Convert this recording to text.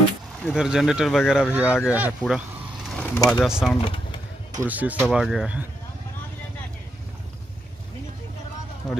इधर जनरेटर वगैरह भी आ गया है, पूरा बाजा साउंड कुर्सी सब आ गया है। और।